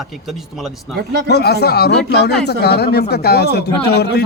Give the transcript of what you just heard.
हाके कधीच तुम्हाला दिसणार नाही. मग असा आरोप लावण्याचं कारण नेमकं काय असेल तुमच्यावरती?